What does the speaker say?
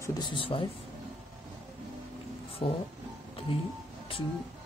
So this is 5, 4, 3, 2.